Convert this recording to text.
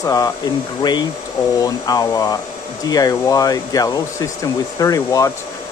Engraved on our DIY galvo system with 30 watt.